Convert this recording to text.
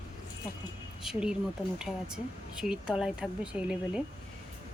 দেখো সিঁড়ির মতন উঠে গেছে, সিঁড়ির তলায় থাকবে সেই লেভেলে।